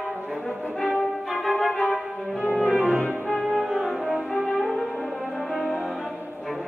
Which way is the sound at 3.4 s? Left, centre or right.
Centre.